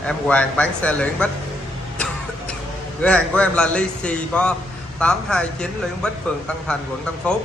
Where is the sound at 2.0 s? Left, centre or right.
Centre.